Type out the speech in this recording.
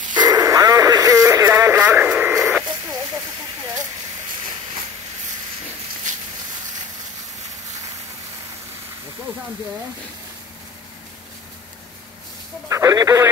Ano, slyším, přidávám tlak. Poslouchám tě. Horní podloží.